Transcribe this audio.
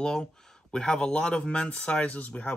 Below. We have a lot of men's sizes. We have